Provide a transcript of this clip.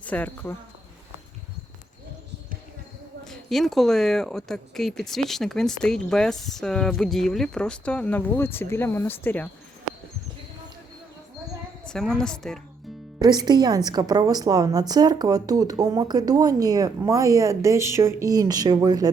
Церкви. Інколи отакий підсвічник, він стоїть без будівлі, просто на вулиці біля монастиря. Це монастир. Християнська православна церква тут, у Македонії, має дещо інший вигляд.